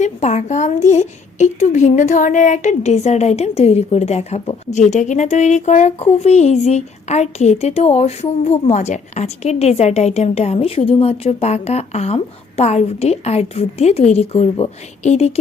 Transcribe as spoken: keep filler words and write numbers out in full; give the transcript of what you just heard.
পাকা আম দিয়ে একটু ভিন্ন ধরনের একটা ডেজার্ট আইটেম তৈরি করে দেখাবো, যেটা কিনা তৈরি করা খুবই ইজি আর খেতে তো অসম্ভব মজার। আজকের ডেজার্ট আইটেমটা আমি শুধুমাত্র পাকা আম, পাউরুটি আর দুধ দিয়ে তৈরি করব। এদিকে।